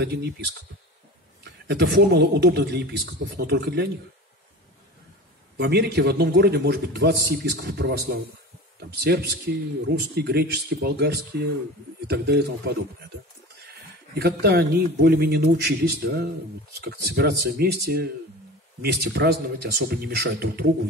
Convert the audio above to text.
Один епископ. Эта формула удобна для епископов, но только для них. В Америке в одном городе может быть 20 епископов православных. Там сербские, русские, греческие, болгарские и так далее и тому подобное. Да? И как-то они более-менее научились, да, как-то собираться вместе, вместе праздновать, особо не мешать друг другу.